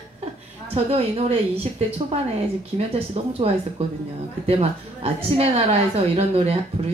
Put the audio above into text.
저도 이 노래 20대 초반에 김연자 씨 너무 좋아했었거든요. 그때 막 아침의 나라에서 이런 노래 부르.